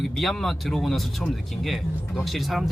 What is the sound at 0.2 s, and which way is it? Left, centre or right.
Speech, centre.